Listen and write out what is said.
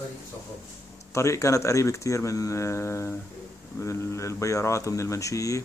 الطريق كانت قريبة كتير من البيارات ومن المنشية.